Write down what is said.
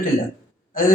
അത്.